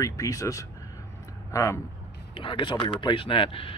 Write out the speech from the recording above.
Pieces. I guess I'll be replacing that.